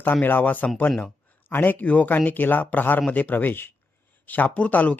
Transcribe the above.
मेळावा संपन्न. अनेक युवकांनी केला प्रहारमध्ये प्रवेश. शहापूर तालुक्यात.